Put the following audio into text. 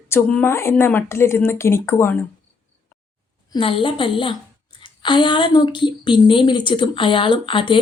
ചുമ്മാ എന്ന മട്ടിലിരുന്ന് കിണിക്കുവാണ്. നല്ല പല്ലാ. അയാളെ നോക്കി പിന്നേം ഇളിച്ചതും അയാളും അതേ.